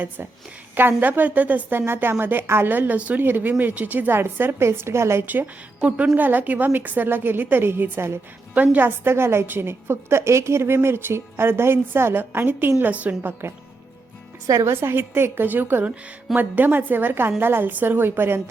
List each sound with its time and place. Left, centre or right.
0.8 s a woman's voice: right
1.8 s a woman's voice: right
5.2 s a woman's voice: right
8.5 s a woman's voice: right
14.6 s a woman's voice: right